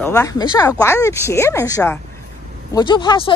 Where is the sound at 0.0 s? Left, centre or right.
Centre.